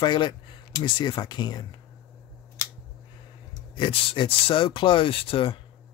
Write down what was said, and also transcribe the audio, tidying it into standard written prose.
Fail it. Let me see if I can. It's so close to.